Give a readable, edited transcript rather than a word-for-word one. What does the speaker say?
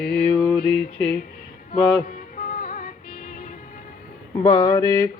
উড়িছে বা বারে।